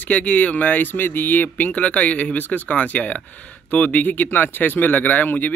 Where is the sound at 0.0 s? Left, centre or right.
Left.